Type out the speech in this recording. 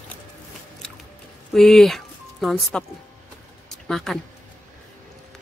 Wih, nonstop makan.